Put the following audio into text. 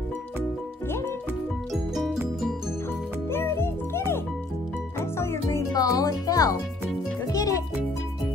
Get it. There it is. Get it. I saw your green ball. It fell. Go get it.